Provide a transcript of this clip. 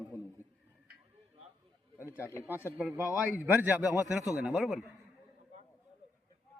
4.5 પર ભાવ આ ભર જા, હવે નથો કે ના, બરોબર ને?